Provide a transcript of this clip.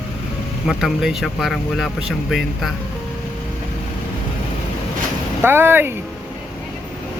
Matamlay siya, parang wala pa siyang benta. Tay!